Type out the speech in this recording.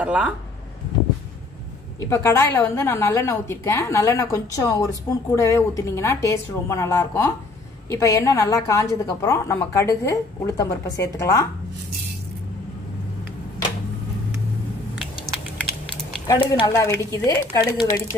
இப்போ கடாயில் வந்து நான் நல்லெண்ணெய் ஊற்றிருக்கேன். நல்லெண்ணெய் கொஞ்சம் ஒரு ஸ்பூன் கூடவே ஊற்றினீங்கன்னா டேஸ்ட் ரொம்ப நல்லாயிருக்கும். இப்போ எண்ணெய் நல்லா காஞ்சதுக்கப்புறம் நம்ம கடுகு உளுத்தம்பருப்பை சேர்த்துக்கலாம். கடுகு நல்லா வெடிக்குது. கடுகு வெடிச்ச